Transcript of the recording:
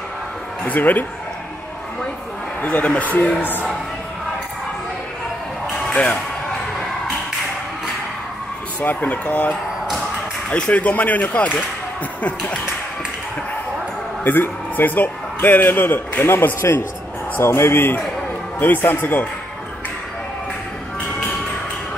Is it ready? These are the machines. There. You swipe in the card. Are you sure you got money on your card, yeah? Is it? So it's not there, look, look. The number's changed. So maybe it's time to go.